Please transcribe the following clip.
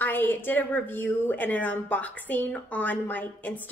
I did a review and an unboxing on my